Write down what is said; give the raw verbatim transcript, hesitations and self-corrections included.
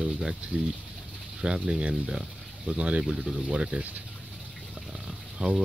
I was actually traveling and uh, was not able to do the water test. Uh, however,